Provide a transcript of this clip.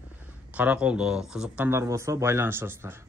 Караколдо. Кызыккандар болсо, байланышасыздар.